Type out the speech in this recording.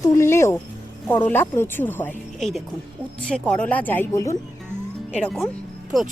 তুললেও করলা প্রচুর হয়। এই দেখুন উচ্ছে করলা যাই বলুন, এরকম প্রচুর।